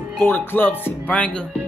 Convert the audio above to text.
For the club, see banger.